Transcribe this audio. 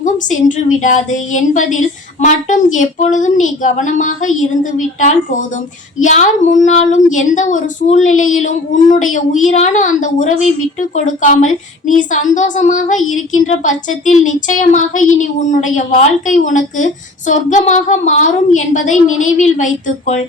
சென்று விடாது என்பதில் மட்டும் எப்பொழுதும் நீ கவனமாக இருந்துவிட்டால் போதும். யார் முன்னாலும் எந்த ஒரு சூழ்நிலையிலும் உன்னுடைய உயிரான அந்த உறவை விட்டு கொடுக்காமல் நீ சந்தோஷமாக இருக்கின்ற பட்சத்தில் நிச்சயமாக இனி உன்னுடைய வாழ்க்கை உனக்கு சொர்க்கமாக மாறும் என்பதை நினைவில் வைத்துக்கொள்.